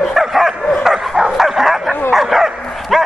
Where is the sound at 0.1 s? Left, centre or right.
Centre.